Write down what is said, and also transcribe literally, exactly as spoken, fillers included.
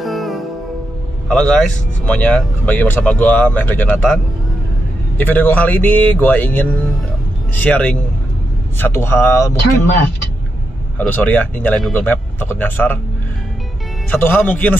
Halo guys, semuanya, kembali bersama gue, Mehdi Jonathan. Di video gue kali ini, gue ingin sharing satu hal mungkin. Turn left. Aduh, sorry ya, ini nyalain Google Map, takut nyasar. Satu hal mungkin.